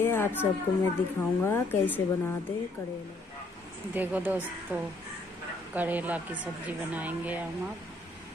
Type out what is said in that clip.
आप सबको मैं दिखाऊंगा कैसे बनाते करेला। देखो दोस्तों, करेला की सब्जी बनाएंगे हम अब।